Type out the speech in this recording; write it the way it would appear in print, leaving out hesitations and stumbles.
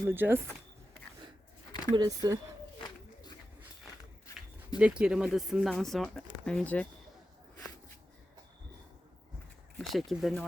Alacağız. Burası Dilek Yarımadası'ndan sonra önce bu şekilde.